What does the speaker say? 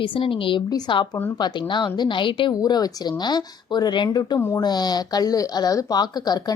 பிசினை நீங்கள் எப்படி சாப்பிடணும்னு பார்த்தீங்கன்னா வந்து நைட்டே ஊற வச்சுருங்க. ஒரு 2 to 3 கல், அதாவது பாக்கு கற்கண்டு.